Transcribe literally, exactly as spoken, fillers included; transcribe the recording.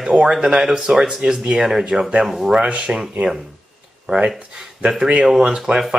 Or the Knight of Swords is the energy of them rushing in, right? The Three of Wands clarified.